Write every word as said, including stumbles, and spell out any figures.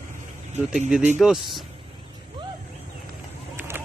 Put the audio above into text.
Dutig Didigos.